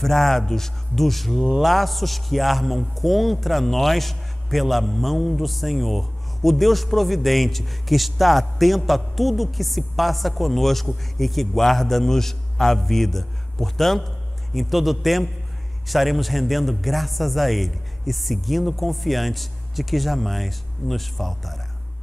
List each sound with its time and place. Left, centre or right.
0.0 s a man's voice: centre